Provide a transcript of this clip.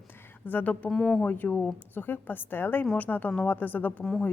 За допомогою сухих пастелей, можна тонувати за допомогою.